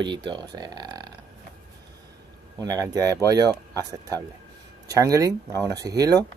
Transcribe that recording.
Pollito, o sea, una cantidad de pollo aceptable. Changeling, vámonos sigilo.